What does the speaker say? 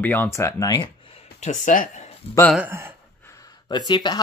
Ambiance at night to set, but let's see if it